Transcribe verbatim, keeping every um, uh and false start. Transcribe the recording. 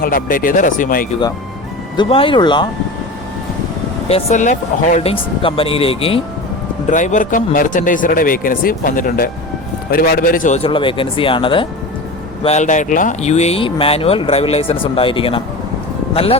നിങ്ങളുടെ അപ്ഡേറ്റ് ചെയ്ത് റെസ്യൂം അയക്കുക. ദുബായിലുള്ള S L F holdings കമ്പനിയിലേക്ക് ഡ്രൈവർ കം മെർച്ചൻഡൈസറുടെ വേക്കൻസി വന്നിട്ടുണ്ട്. ഒരുപാട് പേര് ചോദിച്ചിട്ടുള്ള വേക്കൻസിയാണത്. വാലിഡ് ആയിട്ടുള്ള U A E manual driver licence ഉണ്ടായിരിക്കണം. നല്ല.